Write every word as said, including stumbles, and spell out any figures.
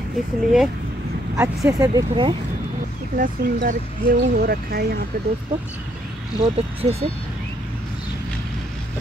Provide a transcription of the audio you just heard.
इसलिए अच्छे से दिख रहे हैं। इतना सुंदर गेहूँ हो रखा है यहाँ पे दोस्तों, बहुत अच्छे से।